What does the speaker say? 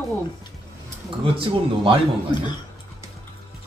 그거 치고는 너무 많이 먹은 거 아니야?